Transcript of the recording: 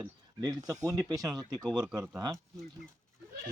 लेडीजचा कोणी पेशंट होतो ते कव्हर करतं. हां.